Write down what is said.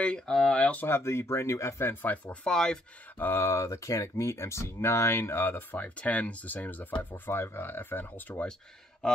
I also have the brand new FN 545, the Canik Mete MC9, the 510 is the same as the 545 FN holster-wise.